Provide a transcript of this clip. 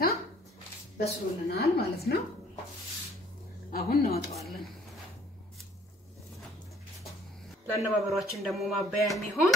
በስሎልናል ማለት ነው። አሁን እናወጣዋለን። ለአነባበሯችን ደግሞ ማባያ የሚሆን